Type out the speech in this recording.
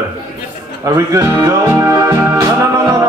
Are we good to go? No, no, no, no, no.